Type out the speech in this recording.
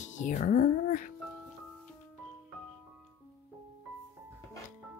Here.